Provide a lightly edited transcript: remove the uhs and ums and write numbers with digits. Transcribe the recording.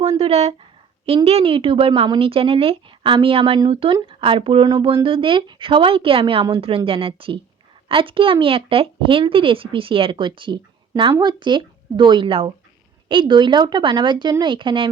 বন্ধুরা, Indian YouTuber মামুনি চ্যানেলে আমি আমার নতুন আর পুরনো বন্ধুদের সবাইকে আমি আমন্ত্রণ জানাচ্ছি। আজকে আমি একটা healthy recipe share করছি, নাম হচ্ছে দই লাউ। এই দই লাউটা বানাবার জন্য এখানে আমি